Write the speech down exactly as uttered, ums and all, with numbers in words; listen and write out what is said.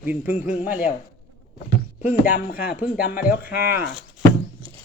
บินพึ่งพึ่งมาแล้ว พึ่งดำค่ะ พึ่งดำมาแล้วค่ะ